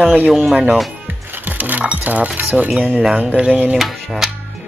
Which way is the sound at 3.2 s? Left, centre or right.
Right.